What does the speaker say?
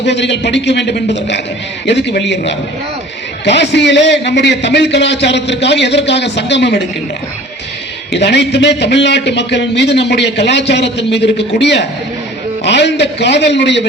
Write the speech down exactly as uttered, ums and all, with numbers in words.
சகோதரிகள் படிக்க வேண்டும் என்பதற்காக எதுக்கு வெளியேறார்? காசியிலே நம்முடைய தமிழ் கலாச்சாரத்திற்காக எதற்காக சங்கமம் எடுக்கின்றார்? இது அனைத்துமே தமிழ்நாட்டு மக்களின் மீது, நம்முடைய கலாச்சாரத்தின் மீது இருக்கக்கூடிய ஆழ்ந்த காதலினுடைய.